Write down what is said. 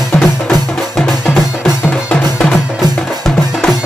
(no speech)